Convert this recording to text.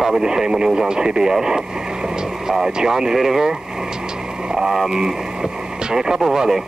Probably the same when he was on CBS. John Vidaver, and a couple of other.